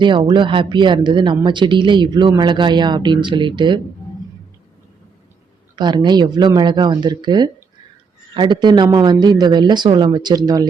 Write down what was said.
அவ்வளோ ஹாப்பியாக இருந்தது, நம்ம செடியில் இவ்வளோ மிளகாயா அப்படின்னு சொல்லிட்டு. பாருங்கள் எவ்வளோ மிளகா வந்திருக்கு. அடுத்து நம்ம வந்து இந்த வெள்ளை சோளம் வச்சுருந்தோம்.